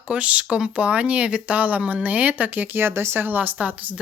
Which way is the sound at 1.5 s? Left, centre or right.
Right.